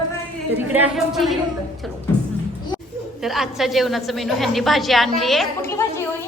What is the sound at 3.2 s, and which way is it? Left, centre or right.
A woman's voice, centre.